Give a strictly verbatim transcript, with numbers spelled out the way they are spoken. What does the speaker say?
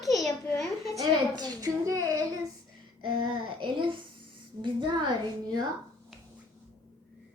İyi yapıyorum. Hiç Evet, çünkü Elis e, Elis bizden öğreniyor.